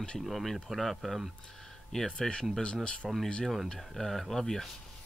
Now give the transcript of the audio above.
Content you want me to put up. Yeah, fashion business from New Zealand. Love you.